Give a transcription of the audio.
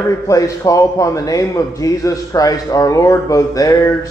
Every place call upon the name of Jesus Christ our Lord, both theirs.